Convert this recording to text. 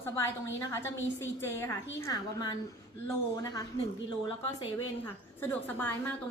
สบายตรงนี้นะคะ จะมี CJ ค่ะ ที่ห่างประมาณโลนะคะ1กิโลแล้วก็เซเว่นค่ะ สะดวกสบายมากตรง